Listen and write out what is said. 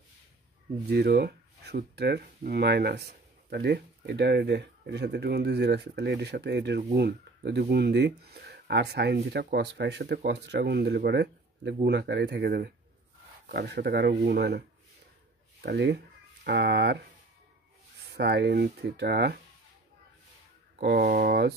Zero সূত্রের minus. তাহলে এটা এটার সাথে এটা কিন্তু জিরো আছে, তাহলে এটার সাথে এটার গুণ, যদি গুণ দিই আর sine theta cos ফাইয়ের সাথে কস থিটা গুণ দিলে পরে তাহলে গুণ আকারেই থেকে যাবে, কারোর সাথে কারোর গুণ হয় না। তাহলে আর sine theta cos.